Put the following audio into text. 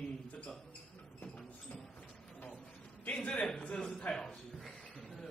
你这个东西，哦，给你这两个真的是太好心了。